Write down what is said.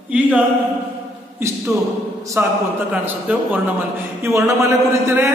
ಈಗ ಇಷ್ಟು ಸಾಕು ಅಂತ ಕಾಣಿಸುತ್ತೆ ವರ್ಣಮಾಲೆ. ಈ ವರ್ಣಮಾಲೆ ಕುರಿತೇ.